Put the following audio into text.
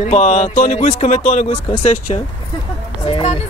Па, то не го искаме, то не го искаме. Следващия.